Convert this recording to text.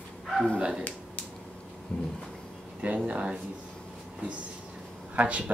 Two like that. Then his hunchback.